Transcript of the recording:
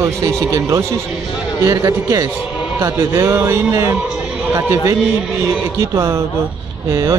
Οι συγκεντρώσεις οι εργατικές. Κάτω εδώ είναι, κατεβαίνει εκεί το.